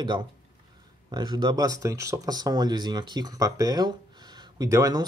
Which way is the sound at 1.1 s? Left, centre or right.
Centre.